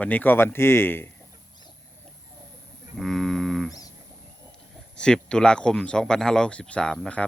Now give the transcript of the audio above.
วันนี้ก็วันที่ 10 ตุลาคม 2563 นะครับ